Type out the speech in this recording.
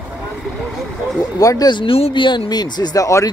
What does Nubian means? Is the origin.